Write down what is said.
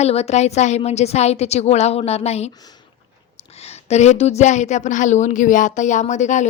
हलवत राहायचं आहे, म्हणजे साई त्याची गोळा होणार नाही. तर हे दूध जे आहे ते आपण हलवून घेऊया. आता यामध्ये घालूया.